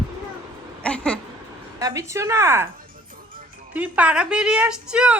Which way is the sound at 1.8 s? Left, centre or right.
Centre.